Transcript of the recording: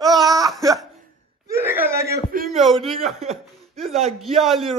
Ah, this nigga like a female, nigga. These are girly.